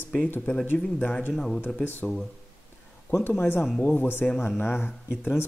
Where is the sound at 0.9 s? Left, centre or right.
Centre.